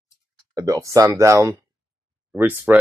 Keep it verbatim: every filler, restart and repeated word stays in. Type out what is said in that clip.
A bit of sand down, respray.